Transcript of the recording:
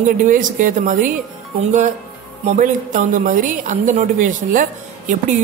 உங்கள் டிவைஸுக்கு ஏற்ற மாதிரி, உங்கள் மொபைலுக்கு தகுந்த மாதிரி அந்த நோட்டிஃபிகேஷனில் எப்படி.